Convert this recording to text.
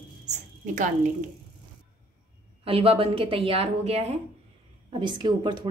निकाल लेंगे। हलवा बन के तैयार हो गया है। अब इसके ऊपर थोड़ा।